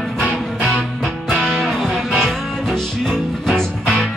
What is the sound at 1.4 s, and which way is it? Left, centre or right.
Music, centre.